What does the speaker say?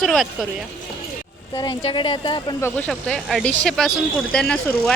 सुरुवात करूया. तर यांच्याकडे आता आपण बघू शकतोय 250पासून कुर्त्यांना सुरुवात.